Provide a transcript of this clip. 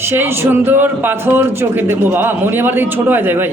সেই সুন্দর পাথর চোখে দেখবো বাবা, মনি আবার দেখি ছোট হয়ে যায় ভাই।